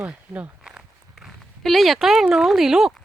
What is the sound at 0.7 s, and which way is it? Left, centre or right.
Walk, centre.